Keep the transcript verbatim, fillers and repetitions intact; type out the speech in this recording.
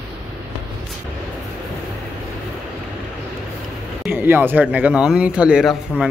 यहाँ से हटने का नाम ही नहीं था ले रहा। फिर मैंने।